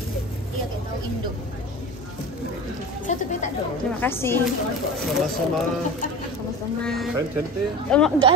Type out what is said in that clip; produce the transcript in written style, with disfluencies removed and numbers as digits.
Iya, kayak tahu Indo. Satu petak dong. Terima kasih. Sama-sama. Sama-sama. Kein Tempe? Enggak.